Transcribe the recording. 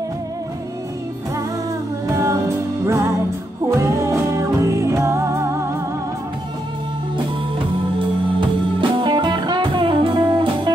We found love right where we are.